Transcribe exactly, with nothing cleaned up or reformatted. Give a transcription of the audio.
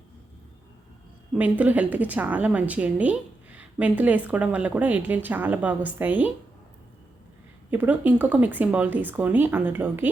మెంతులు హెల్త్కి చాలా మంచి అండి. మెంతులు వేసుకోవడం వల్ల కూడా ఇడ్లీలు చాలా బాగా వస్తాయి. ఇప్పుడు ఇంకొక మిక్సింగ్ బౌల్ తీసుకొని అందులోకి.